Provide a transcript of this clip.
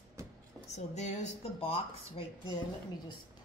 So there's the box right there. Let me just